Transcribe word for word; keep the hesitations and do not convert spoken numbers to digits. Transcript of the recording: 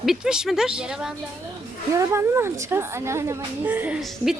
Bitmiş midir? Yara bandı alalım mı? Yara bandı ne yapacağız? Anneannem anne istemiş. Bit.